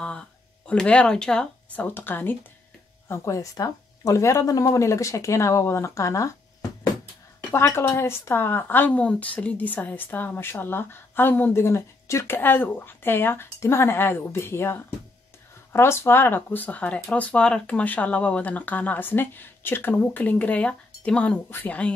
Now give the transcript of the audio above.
Aloe vera gel saa u taqaanid aan ku haystaa. Aloe veradana mabani laga sheekeynaya, waa wada naqaanaa. Waxaa kaloo haystaa almond saliidiisa haystaa, maasha Allah. Almondigana jirka aada u cadeeyaa, timahana aada u bixiyaa. Rose water kuusoo haray. Rose waterka, maasha Allah, waa wada naqaanaa. Asne jirkana wuu clean gareeyaa, timahana wuu u fiican.